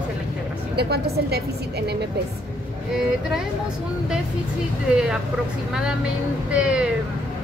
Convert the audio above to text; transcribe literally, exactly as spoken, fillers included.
En la integración. ¿De cuánto es el déficit en M Ps? Eh, traemos un déficit de aproximadamente